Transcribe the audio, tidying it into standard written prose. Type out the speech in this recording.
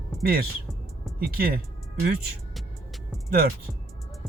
1, 2, 3, 4.